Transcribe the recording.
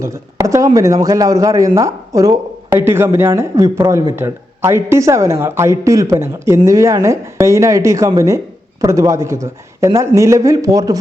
അടുത്ത കമ്പനി നമുക്കെല്ലാവർക്കും അറിയുന്ന ഒരു IT കമ്പനിയാണ് വിപ്രോ ലിമിറ്റഡ്. IT സേവനങ്ങൾ, IT ഉൽപ്പന്നങ്ങൾ എന്നിവയാണ് മെയിനായിട്ട് ഈ കമ്പനി പ്രതിപാദിക്കുന്നത്. എന്നാൽ നിലവിൽ.